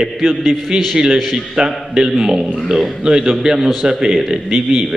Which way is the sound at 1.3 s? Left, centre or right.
Centre.